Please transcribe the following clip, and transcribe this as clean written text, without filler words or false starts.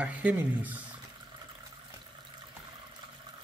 Géminis.